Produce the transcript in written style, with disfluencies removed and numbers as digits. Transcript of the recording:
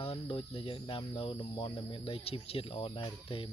នដូចដែលយើងដាំនៅតំបន់ដែលមានដីជីវជាតិល្អដែរឬទេ?